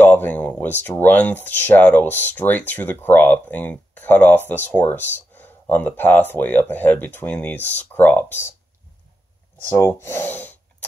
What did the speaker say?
Stopping was to run Shadow straight through the crop and cut off this horse on the pathway up ahead between these crops. So